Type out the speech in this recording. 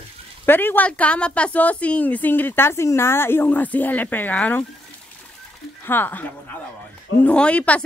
Pero igual Cama pasó sin gritar, sin nada, y aún así le pegaron. Ja. No, y pasé.